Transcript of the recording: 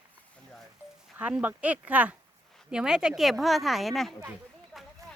พันบักเอกค่ะ เดี๋ยวแม่จะเก็บพ่อถ่ายให้หน่อย โอเค